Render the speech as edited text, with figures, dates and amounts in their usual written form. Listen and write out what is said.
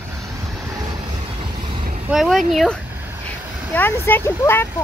Why wouldn't you? You're on the second platform.